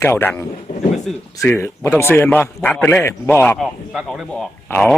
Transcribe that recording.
9ดัง จะไปซื้อ ซื้อบ่ต้องซื้อกันบ่ตัดไปเลยบออก ออกตัดออกได้บ่ออก เอา